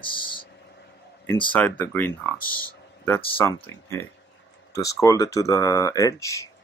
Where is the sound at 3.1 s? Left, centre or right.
Centre.